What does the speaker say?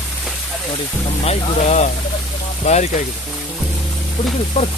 ನೋಡಿ, ನಮ್ಮ ನಾಯಿ ಕೂಡ ಬಾಯಾರಿಕೆ ಆಗಿದೆ. ಕುಡಿ ಕುಡಿ ಬರ್.